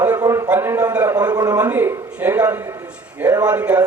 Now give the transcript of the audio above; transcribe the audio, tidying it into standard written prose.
1211 మంది సేవాది.